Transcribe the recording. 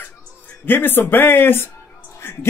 Give me some bands.